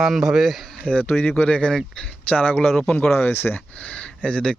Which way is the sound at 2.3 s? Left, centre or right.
Left.